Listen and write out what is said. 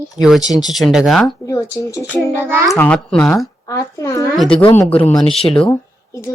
యోచించుచుండగా, యోచించుచుండగా, ఆత్మ, ఆత్మ, ఇదిగో ముగ్గురు మనుష్యులు.